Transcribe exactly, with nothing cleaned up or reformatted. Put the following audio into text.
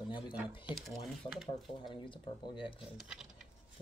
So now we're gonna pick one for the purple. I haven't used the purple yet 'cause